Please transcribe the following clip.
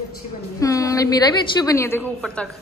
मेरा भी अच्छी बनी है, देखो ऊपर तक।